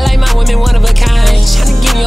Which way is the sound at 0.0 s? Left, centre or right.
Centre.